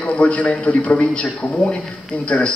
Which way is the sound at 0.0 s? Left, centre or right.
Left.